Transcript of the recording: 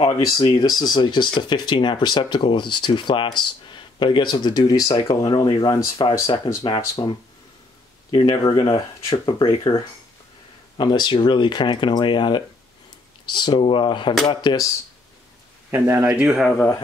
Obviously, this is like just a 15 amp receptacle with its two flats, but I guess with the duty cycle and it only runs 5 seconds maximum, you're never gonna trip a breaker unless you're really cranking away at it. So I've got this, and then I do have a